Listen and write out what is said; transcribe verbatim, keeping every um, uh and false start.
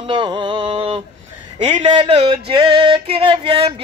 Nom. Il est le Dieu qui revient.